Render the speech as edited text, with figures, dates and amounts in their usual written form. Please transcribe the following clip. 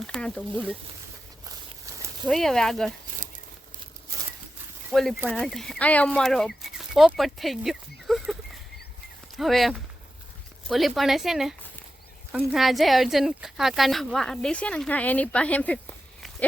હા, તો બોલું જોઈએ હવે આગળ. ઓલી પણ અહીંયા અમારો પોપટ થઈ ગયો. હવે ઓલી પણ છે ને, હમણાં જે અર્જુન કાકાની વાડી છે ને, હા, એની પાસે.